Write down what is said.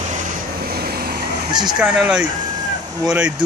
This is kind of like what I do.